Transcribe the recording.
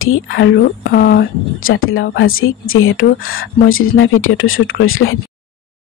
আৰু জাতিলাও ভাজি। যিহেতু মই যিদিনা ভিডিঅ'টো শ্বুট কৰিছিলোঁ।